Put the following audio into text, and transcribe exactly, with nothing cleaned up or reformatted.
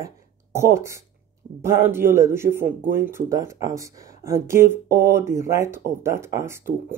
Court banned Yul Edochie from going to that house and gave all the right of that house to.